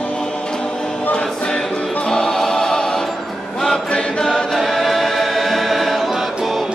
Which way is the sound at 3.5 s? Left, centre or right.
Centre.